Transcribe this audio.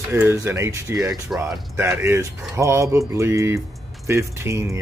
Is an HDX rod that is probably 15